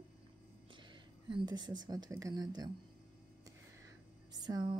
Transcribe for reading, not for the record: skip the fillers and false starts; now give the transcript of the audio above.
And this is what we're gonna do. So